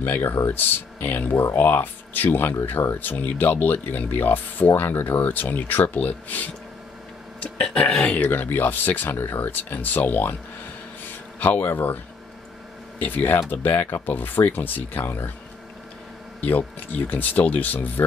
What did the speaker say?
Megahertz and we're off 200 hertz. When you double it, you're going to be off 400 hertz. When you triple it, you're going to be off 600 hertz, and so on. However, if you have the backup of a frequency counter, you can still do some